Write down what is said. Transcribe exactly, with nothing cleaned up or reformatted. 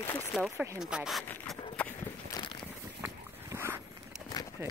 You're too slow for him, bud.